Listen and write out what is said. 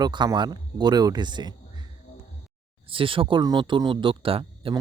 খামার গড়ে উঠেছে। যে সকল নতুন উদ্যোক্তা এবং।